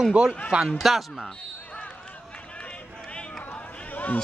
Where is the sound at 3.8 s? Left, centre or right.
Left.